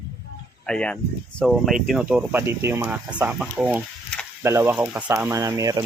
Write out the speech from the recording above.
Ayan. So may tinuturo pa dito yung mga kasama ko. Dalawa kong kasama na meron.